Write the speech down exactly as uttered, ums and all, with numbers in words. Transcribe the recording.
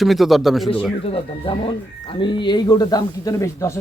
সীমিত দরদামে সুযোগ আছে। সীমিত দরদাম। যেমন আমি এই গরুটার দাম কি যেন বেশি দশ।